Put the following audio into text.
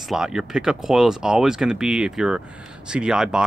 Slot. Your pickup coil is always going to be, if your CDI box